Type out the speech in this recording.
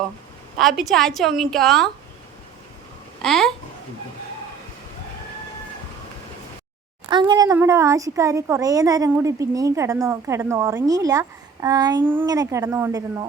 പാപ്പി ചാച്ച ഉറങ്ങിക്കോ. ഏ? അങ്ങനെ നമ്മുടെ വാശിക്കാർ കുറേ നേരം കൂടി പിന്നെയും കിടന്നു ഉറങ്ങിയില്ല, ഇങ്ങനെ കിടന്നുകൊണ്ടിരുന്നു.